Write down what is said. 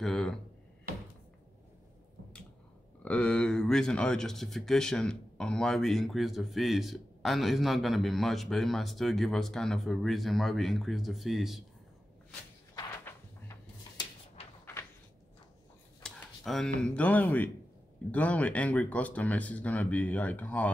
A reason or a justification on why we increase the fees. I know it's not gonna be much, but it might still give us kind of a reason why we increase the fees. And dealing with angry customers is gonna be like hard.